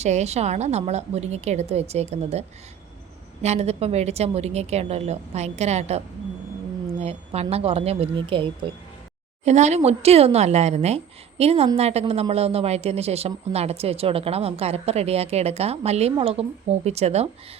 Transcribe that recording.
ശേഷമാണ് നമ്മൾ മുരിങ്ങയ്ക്ക എടുത്ത് വെച്ചേക്കുന്നത്. ഞാനിതിപ്പം മേടിച്ച മുരിങ്ങയ്ക്ക ഉണ്ടല്ലോ, ഭയങ്കരമായിട്ട് വണ്ണം കുറഞ്ഞ മുരിങ്ങയ്ക്കയായിപ്പോയി. എന്നാലും മുറ്റിയതൊന്നും അല്ലായിരുന്നേ. ഇനി നന്നായിട്ടങ്ങനെ നമ്മളൊന്ന് വഴറ്റിയതിന് ശേഷം ഒന്ന് അടച്ച് വെച്ച് കൊടുക്കണം. നമുക്ക് അരപ്പ് റെഡിയാക്കി എടുക്കാം. മല്ലിയും മുളകും മൂപ്പിച്ചതും.